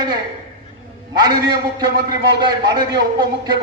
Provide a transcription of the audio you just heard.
माननीय मुख्यमंत्री महोदय, माननीय उपमुख्यमंत्री.